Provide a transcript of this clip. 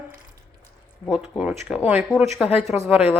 Вот курочка. Ой, курочка геть розварила.